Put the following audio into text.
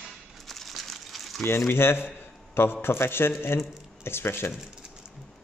And we have Perfection and Expression.